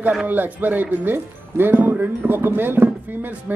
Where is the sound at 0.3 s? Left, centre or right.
Right.